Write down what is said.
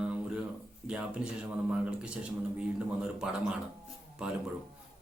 ഒരു ഗ്യാപ്പിന് ശേഷം വന്ന, മകൾക്ക് ശേഷം വന്ന വീണ്ടും വന്നൊരു പടമാണ് പാലും പഴവും.